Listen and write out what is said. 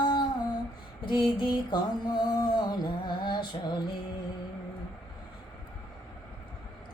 হৃদি কমলাসলে।